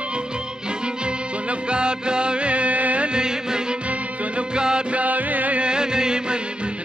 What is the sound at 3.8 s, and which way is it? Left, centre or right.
Music, right.